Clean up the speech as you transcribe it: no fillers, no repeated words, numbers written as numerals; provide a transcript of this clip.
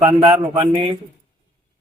दुकानदार लोकांनी.